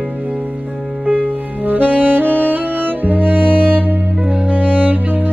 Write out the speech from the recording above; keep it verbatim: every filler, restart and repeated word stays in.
(no speech)